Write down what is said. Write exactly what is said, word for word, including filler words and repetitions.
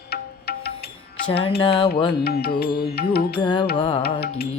ಕ್ಷಣವೊಂದು ಯುಗವಾಗಿ.